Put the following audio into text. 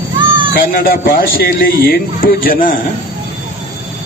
ಕನ್ನಡ ಭಾಷೆಯಲ್ಲಿ 8 ಜನ.